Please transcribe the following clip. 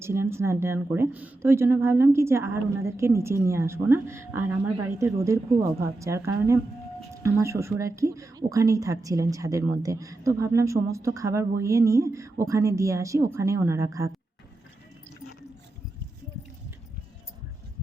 ছিলেন স্নান টান করে। তো ওই জন্য ভাবলাম কি যে আর ওনাদেরকে নিচে নিয়ে আসবো না। আর আমার বাড়িতে রোদের খুব অভাব, যার কারণে আমার শ্বশুর আর কি ওখানেই থাকছিলেন ছাদের মধ্যে। তো ভাবলাম সমস্ত খাবার বইয়ে নিয়ে ওখানে দিয়ে আসি, ওখানে ওনারা খাক।